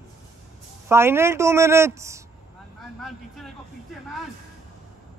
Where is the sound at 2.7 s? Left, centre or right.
Centre.